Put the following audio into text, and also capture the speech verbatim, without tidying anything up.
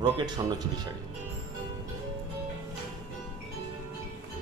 Brocade Swarnachuri sari.